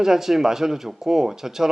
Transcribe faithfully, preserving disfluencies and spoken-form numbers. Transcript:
잔씩 마셔도 좋고 저처럼.